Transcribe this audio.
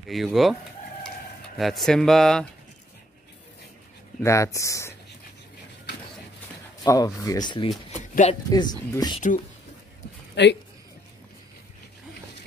There you go. That's Simba. That's obviously, that is Dushtu. Hey.